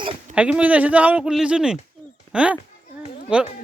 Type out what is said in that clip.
হাকিম, কিতা শীতর কাপড় খুলিছো নি? হ্যাঁ?